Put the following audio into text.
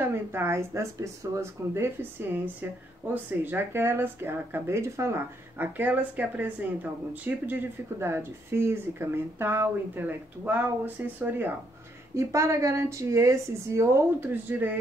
Fundamentais das pessoas com deficiência, ou seja, aquelas que acabei de falar, aquelas que apresentam algum tipo de dificuldade física, mental, intelectual ou sensorial. E para garantir esses e outros direitos,